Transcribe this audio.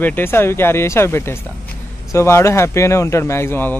పెట్టేసి అవి క్యారీ చేసి అవి పెట్టేస్తా. సో వాడు హ్యాపీగానే ఉంటాడు మ్యాక్సిమం.